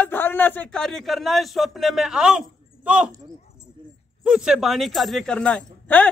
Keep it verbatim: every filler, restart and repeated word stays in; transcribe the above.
धारणा से कार्य करना है। स्वप्न में आऊं तो मुझसे वाणी कार्य करना है, है?